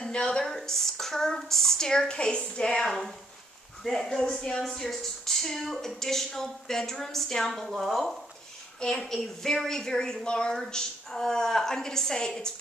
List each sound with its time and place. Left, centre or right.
0.0 s a woman's voice: centre
7.7 s speech: centre
8.7 s speech: centre
10.5 s speech: centre